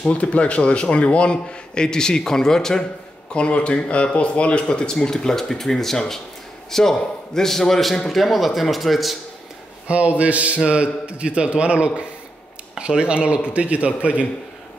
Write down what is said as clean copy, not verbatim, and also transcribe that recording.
Multiplex, so there's only one ADC converter converting both values, but it's multiplex between the channels. So this is a very simple demo that demonstrates how this digital to analog, sorry, analog to digital plugin.